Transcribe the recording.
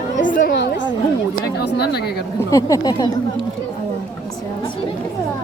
Ist normal nicht. Oh, direkt auseinandergegangen.